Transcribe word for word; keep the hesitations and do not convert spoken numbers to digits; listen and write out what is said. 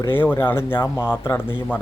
ഒരേ ഒരാൾ ഞാൻ മാത്രമാണ് ഈ.